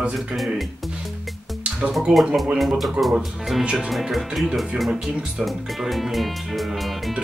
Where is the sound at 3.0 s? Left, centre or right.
Right.